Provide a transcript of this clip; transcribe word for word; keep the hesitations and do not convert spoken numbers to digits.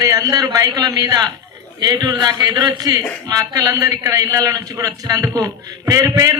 అందరూ బైకుల మీద ఏటూరు దాకా ఎదురొచ్చి మా అక్కలందరూ ఇక్కడ ఇళ్ల నుంచి కూడా వచ్చినందుకు పేరు పేరు.